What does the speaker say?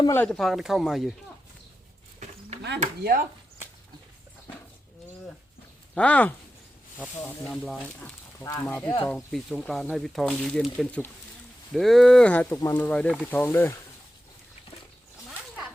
เมื่อไหรจะพากันเข้ามาอยู่ มาเดี๋ยว อ้าว ครับอาบน้ำล้างขอขมาพี่ทองปีสงกรานต์ให้พี่ทองอยู่เย็นเป็นสุข เด้อหายตกมันไวๆเด้อพี่ทองเด้อ